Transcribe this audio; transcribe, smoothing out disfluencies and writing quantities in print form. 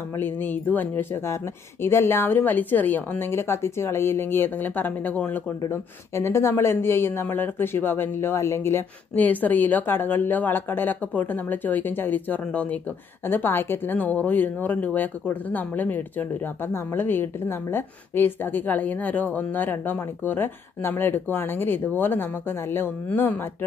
നമ്മൾ ഇനി ഇതും അന്വേഷിച്ചത്. കാരണം ഇതെല്ലാവരും വലിച്ചെറിയും, ഒന്നെങ്കിൽ കത്തിച്ച് കളയില്ലെങ്കിൽ ഏതെങ്കിലും പറമ്പിന്റെ കോണിൽ കൊണ്ടിടും. എന്നിട്ട് നമ്മൾ എന്ത് ചെയ്യും? നമ്മൾ കൃഷിഭവനിലോ അല്ലെങ്കിൽ നേഴ്സറിയിലോ കടകളിലോ വളക്കടയിലൊക്കെ പോയിട്ട് നമ്മൾ ചോദിക്കും ചകിരിച്ചോറുണ്ടോ എന്ന് ചോദിക്കും. അത് പാക്കറ്റിന് 100-200 രൂപയൊക്കെ കൊടുത്തിട്ട് നമ്മൾ മേടിച്ചുകൊണ്ട് വരും. അപ്പം നമ്മൾ വീട്ടിൽ നമ്മൾ വേസ്റ്റാക്കി കളയുന്ന ഒരു 1-2 മണിക്കൂർ നമ്മൾ എടുക്കുവാണെങ്കിൽ ഇതുപോലെ നമുക്ക് നല്ല ഒന്നും മറ്റു.